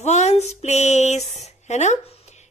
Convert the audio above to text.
Ones place, है ना।